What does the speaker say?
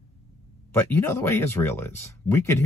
But you know the way Israel is. We could